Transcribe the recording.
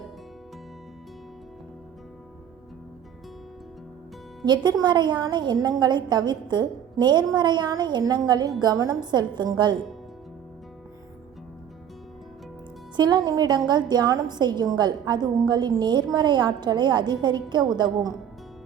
எதிர்மறையான எண்ணங்களை தவிர்த்து நேர்மறையான எண்ணங்களில் கவனம் செலுத்துங்கள். சில நிமிடங்கள் தியானம் செய்யுங்கள். அது உங்களின் நேர்மறை ஆற்றலை அதிகரிக்க உதவும்.